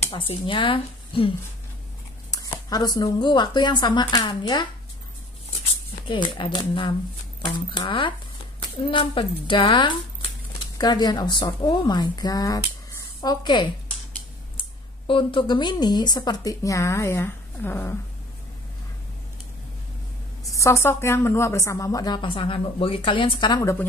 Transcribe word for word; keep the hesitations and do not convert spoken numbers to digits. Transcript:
Pastinya harus nunggu waktu yang samaan ya. Oke, ada enam tongkat, enam pedang, Guardian of Sword. Oh my God. Oke. Untuk Gemini sepertinya ya, uh, sosok yang menua bersamamu adalah pasanganmu. Bagi kalian sekarang udah punya.